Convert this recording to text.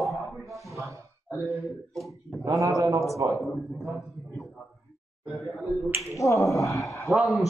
Dann hat er noch zwei. Dann